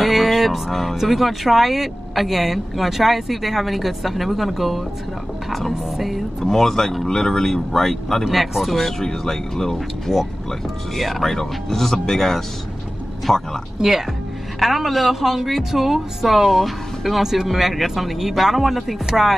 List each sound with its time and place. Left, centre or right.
0.0 s music: centre
0.9 s a woman's voice: centre
6.4 s speech: centre
8.3 s a woman's voice: centre
8.7 s speech: centre
13.8 s speech: right
14.6 s a woman's voice: centre